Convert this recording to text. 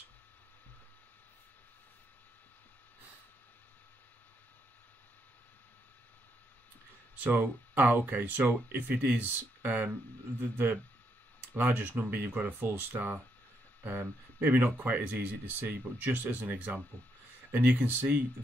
So, okay, so if it is the largest number, you've got a full star. Maybe not quite as easy to see, but just as an example. And you can see